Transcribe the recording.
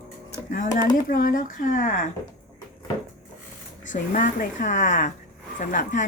เอาละเรียบร้อยแล้วค่ะ สวยมากเลยค่ะสำหรับท่าน